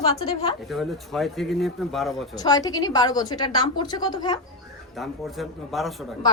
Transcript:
বাচ্চাদের ভাইয়া? এটা হলো 6 থেকে নিয়ে আপনার 12 বছর। 6 থেকে নিয়ে 12 বছর। এটার দাম পড়ছে কত ভাইয়া? দাম পড়ছে আপনার 1200 টাকা।